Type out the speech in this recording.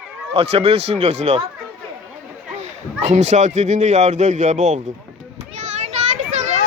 Açabilirsin gözünü. Kum saat dediğinde yerde ebe oldu. Ya Arda abi sana.